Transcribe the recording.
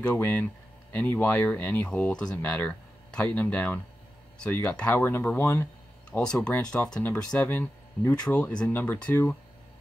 Go in, any wire, any hole, doesn't matter. Tighten them down. So you got power number 1, also branched off to number 7. Neutral is in number 2.